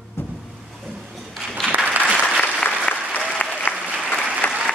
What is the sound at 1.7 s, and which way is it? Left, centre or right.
Applause, right.